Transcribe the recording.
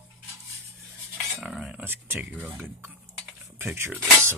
All right, let's take a real good picture of this so